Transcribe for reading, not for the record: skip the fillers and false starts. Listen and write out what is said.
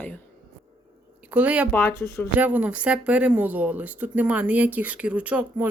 І коли я бачу, що вже воно все перемололось, тут нема ніяких шкірочок,